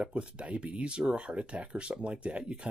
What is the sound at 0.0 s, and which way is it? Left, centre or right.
Speech, right.